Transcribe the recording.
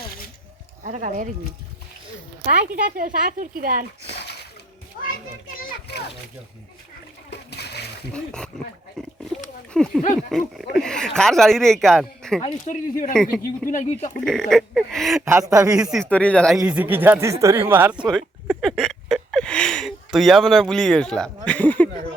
আর গাড়ি দিবি। তাই কিটা সার তুর কিবান। কার শাড়ি রে কান? আস্তা বিশ স্টোরি জ্বালাই লিছি, কি জাতি স্টোরি মারছই। তুই মনে হয় ভুলি গেছলা।